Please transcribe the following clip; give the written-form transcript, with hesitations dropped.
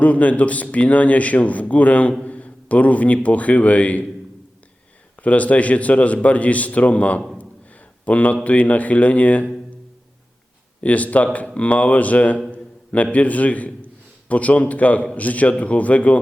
Porównać do wspinania się w górę po równi pochyłej, która staje się coraz bardziej stroma. Ponadto jej nachylenie jest tak małe, że na pierwszych początkach życia duchowego.